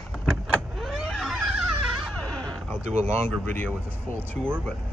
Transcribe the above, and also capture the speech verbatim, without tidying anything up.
I'll do a longer video with a full tour, but